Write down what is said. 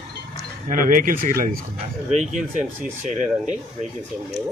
ఏమైనా వెహికల్స్ ఇట్లా తీసుకున్నా? వెహికల్స్ ఏం సీజ్ చేయలేదండి, వెహికల్స్ ఏం లేవు.